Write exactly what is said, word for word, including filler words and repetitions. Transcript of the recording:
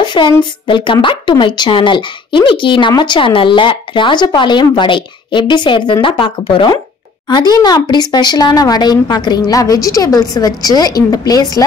Friends, welcome back to my channel. இன்னைக்கு நம்ம சேனல்ல ராஜபாளையம் வடை எப்படி செய்யறதுன்னு தான் பார்க்க போறோம். அதே நான் அப்படி ஸ்பெஷலான வடைன்னு பாக்குறீங்களா? வெஜிடபிள்ஸ் வச்சு இந்த பிளேஸ்ல.